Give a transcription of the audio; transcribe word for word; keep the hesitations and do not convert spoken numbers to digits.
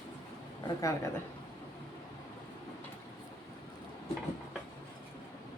ఉడకాలి కదా.